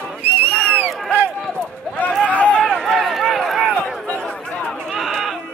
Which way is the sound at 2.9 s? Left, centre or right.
Centre.